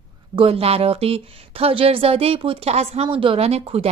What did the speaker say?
گل نراقی تاجرزاده‌ای بود که از همون دوران.